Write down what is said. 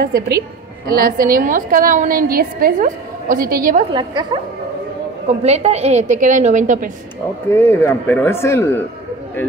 De Pritt, las tenemos cada una en 10 pesos, o si te llevas la caja completa, te queda en 90 pesos. Ok, vean, pero es el